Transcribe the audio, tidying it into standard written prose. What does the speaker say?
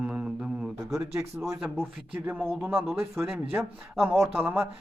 Da göreceksiniz. O yüzden bu fikrim olduğundan dolayı söylemeyeceğim. Ama ortalama.